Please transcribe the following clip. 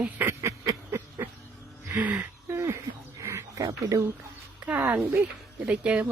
ก็ไปดูข้างดิจะได้เจอ